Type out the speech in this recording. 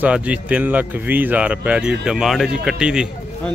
जी 3,20,000 रुपये जी डिमांड है जी कट्टी दी।